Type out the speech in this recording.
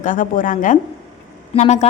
போகிறாங்க. நம்ம.